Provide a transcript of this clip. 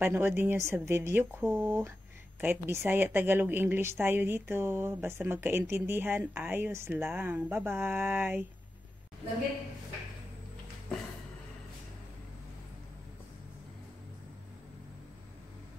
Panood din nyo sa video ko. Kahit Bisaya, Tagalog, English tayo dito. Basta magkaintindihan, ayos lang. Bye-bye! Lagi.